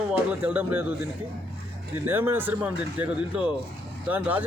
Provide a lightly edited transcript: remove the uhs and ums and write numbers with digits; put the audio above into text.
వాడలో తెలడం లేదు. దీన్ని ఏమైనా సరే మనం దీంట్లో దాని.